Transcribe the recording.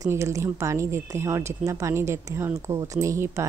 उतनी जल्दी हम पानी देते हैं और जितना पानी देते हैं उनको उतने ही।